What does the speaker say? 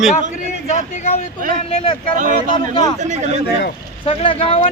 भाकरी जातेगाव इथून आणलेले आहेत, करमाळा तालुका. सगळ्या गावाने.